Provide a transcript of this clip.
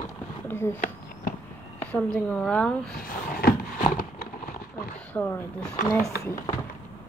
What is this? Something wrong? Oh, sorry, this messy.